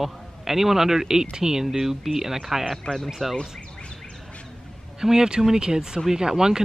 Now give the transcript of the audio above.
Anyone under 18 to be in a kayak by themselves. And we have too many kids, so we got one.